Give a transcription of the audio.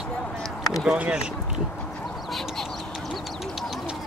A little bit too shaky.